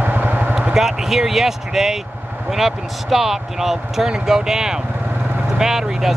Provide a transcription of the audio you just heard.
I got to here yesterday, went up and stopped, and I'll turn and go down if the battery doesn't.